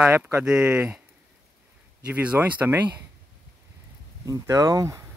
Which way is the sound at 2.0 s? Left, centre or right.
Centre.